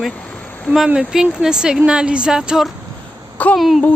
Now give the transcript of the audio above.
Tu mamy piękny sygnalizator kombu.